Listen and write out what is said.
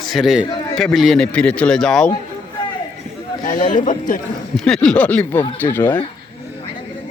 সেরে প্যাভিলিয়নে ফিরে চলে যাও। ললিপপ। ললিপপ চুষো, হ্যাঁ।